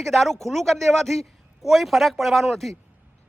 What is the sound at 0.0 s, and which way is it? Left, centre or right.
Speech, centre.